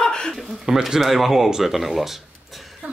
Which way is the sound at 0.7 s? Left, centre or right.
Centre.